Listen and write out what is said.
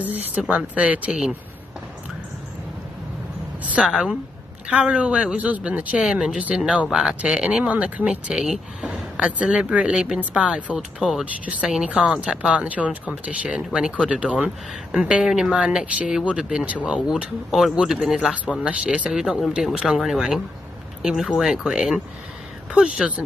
Assistant went 13. So, Carol, who worked with his husband, the chairman, just didn't know about it, and him on the committee has deliberately been spiteful to Pudge, just saying he can't take part in the children's competition when he could have done, and bearing in mind next year he would have been too old, or it would have been his last one last year, so he's not going to be doing it much longer anyway, even if we weren't quitting. Pudge doesn't.